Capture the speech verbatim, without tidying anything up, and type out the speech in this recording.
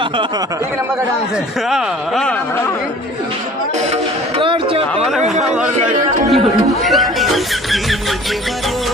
एक नंबर का डांस है। हमारे।